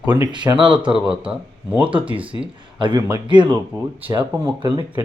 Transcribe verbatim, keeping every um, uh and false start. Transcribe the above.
కొన్ని క్షణాల తర్వాత మూత తీసి అవి మగ్గేలోపు చేప ముక్కల్ని.